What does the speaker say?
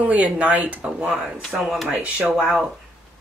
A Knight of Wands. Someone might show out.